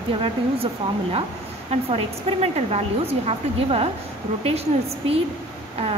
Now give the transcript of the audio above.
You have to use a formula, and for experimental values you have to give a rotational speed,